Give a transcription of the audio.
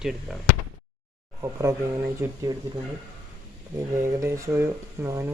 എടുത്തിട്ടാണ് കോപ്പറൊക്കെ ഇങ്ങനെ ചുറ്റിയെടുത്തിട്ടുണ്ട്. ഇത് ഏകദേശം ഒരു 400.